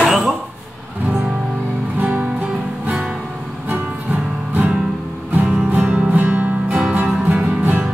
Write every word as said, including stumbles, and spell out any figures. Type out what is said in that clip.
¿Algo?